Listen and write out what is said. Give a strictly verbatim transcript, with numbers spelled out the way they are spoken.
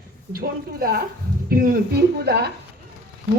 ঝন্টুদা, পিঙ্কুদা।